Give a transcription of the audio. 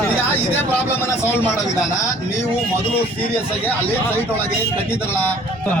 ಈಗ ಇದೇ ಪ್ರಾಬ್ಲಮ್ ಅನ್ನ ಸಾಲ್ವ್ ಮಾಡೋ ವಿಧಾನ, ನೀವು ಮೊದಲು ಸೀರಿಯಸ್ ಆಗಿ ಅಲ್ಲಿ ಸೈಟ್ ಒಳಗೆ ಏನ್ ಕಟ್ಟಿದ್ರಲ್ಲ.